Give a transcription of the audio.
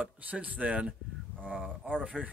But since then, artificial